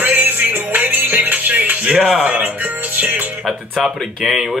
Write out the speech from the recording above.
Yeah. At the top of the game, what